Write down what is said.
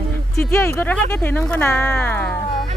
드디어 이거를 하게 되는구나.